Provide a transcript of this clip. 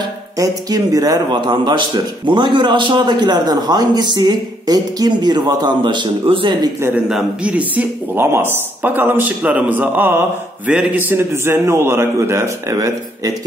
Etkin birer vatandaştır. Buna göre aşağıdakilerden hangisi etkin bir vatandaşın özelliklerinden birisi olamaz? Bakalım şıklarımıza. A. Vergisini düzenli olarak öder. Evet, etkin.